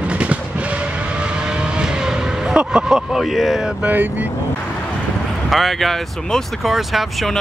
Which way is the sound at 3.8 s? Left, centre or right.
Right.